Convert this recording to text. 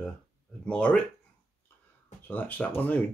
Admire it. So that's that one. Then we